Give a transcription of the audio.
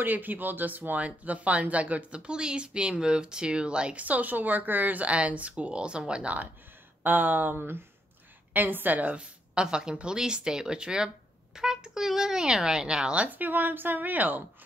Of people just want the funds that go to the police being moved to, like, social workers and schools and whatnot. Instead of a fucking police state, which we are practically living in right now. Let's be 100% real.